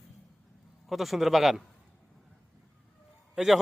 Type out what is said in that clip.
কত সুন্দর বাগান। এই যে।